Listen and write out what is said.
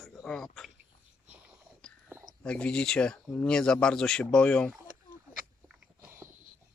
Jak widzicie, nie za bardzo się boją.